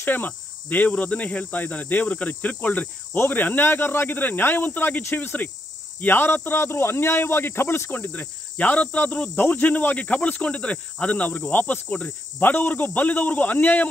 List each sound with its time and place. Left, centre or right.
0.0 s cricket: left
5.9 s speech: left
7.9 s cricket: left